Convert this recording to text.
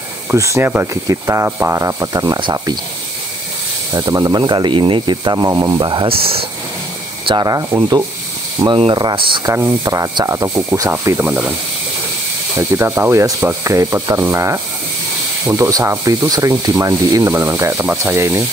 Khususnya bagi kita para peternak sapi. Nah teman-teman, kali ini kita mau membahas cara untuk mengeraskan teracak atau kuku sapi teman-teman. Nah, kita tahu ya, sebagai peternak, untuk sapi itu sering dimandiin teman-teman. Kayak tempat saya ini.